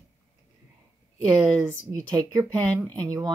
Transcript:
Is you take your pen and you want